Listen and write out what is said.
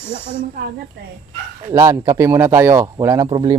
Wala pa naman kagat eh. Lan, kape muna tayo. Wala nang problema.